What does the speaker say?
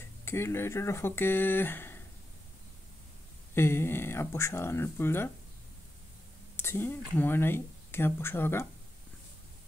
Que el aerógrafo quede apoyado en el pulgar. ¿Sí? Como ven ahí, queda apoyado acá.